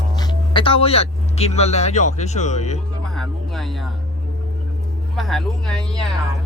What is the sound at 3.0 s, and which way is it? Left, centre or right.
Music, centre.